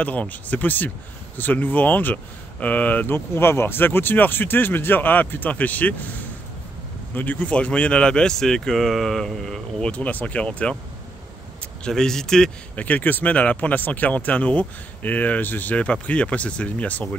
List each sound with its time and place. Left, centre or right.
0.0 s speech: left
3.3 s speech: left
7.2 s speech: left; by 9.8 s centre
9.8 s speech: left
11.8 s speech: centre
12.7 s speech: left